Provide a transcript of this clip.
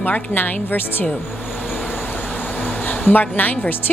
Mark 9 verse 2. Mark 9 verse 2.